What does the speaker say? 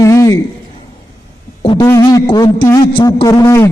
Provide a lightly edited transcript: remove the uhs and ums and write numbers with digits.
कुठेही कोणतीही चूक करू नये.